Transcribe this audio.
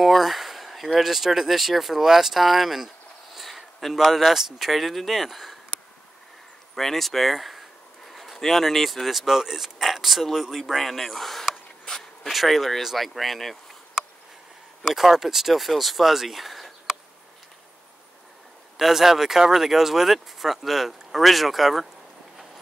More. He registered it this year for the last time and then brought it us and traded it in. Brand new spare. The underneath of this boat is absolutely brand new. The trailer is like brand new. The carpet still feels fuzzy. Does have a cover that goes with it, from the original cover.